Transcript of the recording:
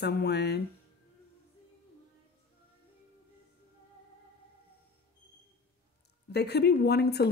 Someone. They could be wanting to